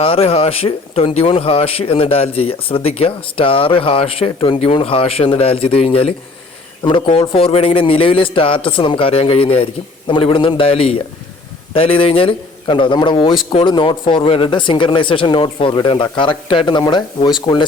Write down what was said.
*#21# എന്ന് ഡയൽ ചെയ്യുക. ശ്രദ്ധിക്കുക, *#21# എന്ന് ഡയൽ ചെയ്ത് കഴിഞ്ഞാൽ നമ്മുടെ കോൾ ഫോർവേഡിങ്ങിന്റെ നിലവിലെ സ്റ്റാറ്റസ് നമുക്കറിയാൻ കഴിയുന്നതായിരിക്കും. നമ്മളിവിടെ നിന്ന് ഡയൽ ചെയ്യുക. ഡയൽ ചെയ്ത് കഴിഞ്ഞാൽ കണ്ടോ, നമ്മുടെ voice call not forwarded, synchronization not forward. കണ്ടോ, കറക്റ്റായിട്ട് നമ്മുടെ വോയിസ് കോളിന്റെ.